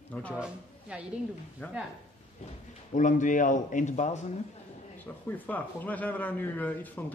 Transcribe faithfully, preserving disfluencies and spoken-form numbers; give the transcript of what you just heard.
No job. Gewoon, ja, je ding doen. Ja. Ja. Hoe lang doe je al eindbazen nu? Dat is een goede vraag. Volgens mij zijn we daar nu uh, iets van.